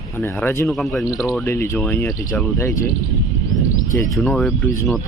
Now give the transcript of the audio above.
અને હરાજીનું કામકાજ મિત્રો ડેલી જો અહીંયાથી ચાલુ થાય છે. જે જૂનો વેબબ્રિજનો.